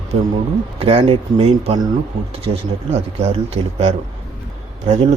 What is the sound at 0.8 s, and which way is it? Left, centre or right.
Speech, right.